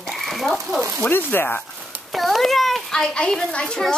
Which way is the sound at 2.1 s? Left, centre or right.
Centre.